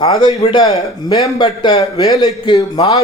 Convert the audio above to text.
அதைவிட மேம்பட்ட வேலைக்கு.